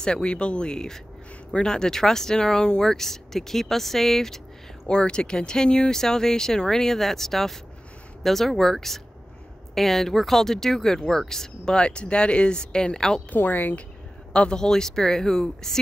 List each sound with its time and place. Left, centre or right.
0.0 s speech: centre
4.8 s speech: centre
13.3 s speech: left
14.3 s speech: left
14.6 s speech: centre